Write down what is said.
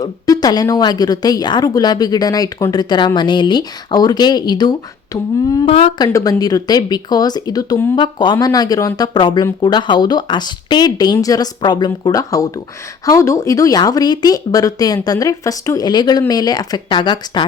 ದೊಡ್ಡ ತಲೆನೋವಾಗಿರುತ್ತೆ. ಯಾರು ಗುಲಾಬಿ ಗಿಡನ ಇಟ್ಕೊಂಡಿರ್ತಾರ ಮನೆಯಲ್ಲಿ, ಅವ್ರಿಗೆ ಇದು ತುಂಬ ಕಂಡು ಬಂದಿರುತ್ತೆ. Because ಇದು ತುಂಬ ಕಾಮನ್ ಆಗಿರುವಂಥ ಪ್ರಾಬ್ಲಮ್ ಕೂಡ ಹೌದು, ಅಷ್ಟೇ ಡೇಂಜರಸ್ ಪ್ರಾಬ್ಲಮ್ ಕೂಡ ಹೌದು. ಹೌದು, ಇದು ಯಾವ ರೀತಿ ಬರುತ್ತೆ ಅಂತಂದರೆ, ಫಸ್ಟು ಎಲೆಗಳ ಮೇಲೆ ಅಫೆಕ್ಟ್ ಆಗಕ್ಕೆ ಸ್ಟಾರ್ಟ್.